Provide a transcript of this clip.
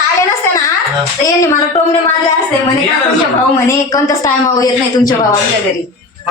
आले नसते ना आज, तर यांनी मला टोमणे मारले असते, म्हणे काय तुमचे भाऊ म्हणे कोणत्याच टायमावर येत नाही तुमचे भाऊ आमच्या घरी.